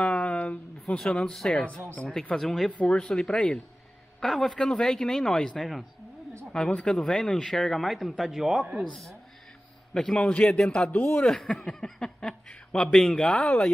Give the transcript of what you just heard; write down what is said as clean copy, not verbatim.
Funcionando certo. Então tem que fazer um reforço ali pra ele. O carro vai ficando velho que nem nós, né, João? Nós vamos ficando velho, não enxerga mais, tem que estar de óculos. Daqui mais uns dias é dentadura, uma bengala.